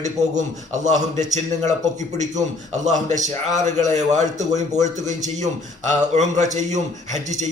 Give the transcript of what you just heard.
പോകും, അള്ളാഹുവിന്റെ ചിഹ്നങ്ങളെ പൊക്കിപ്പിടിക്കും, അള്ളാഹുവിന്റെ ഷിആറുകളെ വാഴ്ത്തുകയും പുകഴ്ത്തുകയും ചെയ്യും, ഉംറ ചെയ്യും, ഹജ്ജ് ചെയ്യും.